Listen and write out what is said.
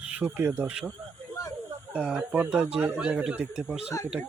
সুপ্রিয় দর্শক, পর্দায় যে জায়গাটি দেখতে পাচ্ছেন এটা।